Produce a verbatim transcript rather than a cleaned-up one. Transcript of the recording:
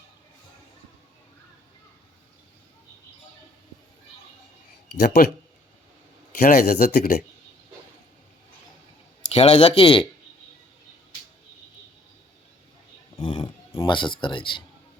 जा पळ, खेळायचं जा तिकडे, खेळायचा की. मसाज करायची.